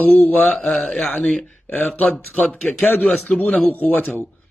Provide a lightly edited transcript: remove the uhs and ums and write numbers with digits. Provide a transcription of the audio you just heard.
ويعني قد كادوا يسلبونه قوته.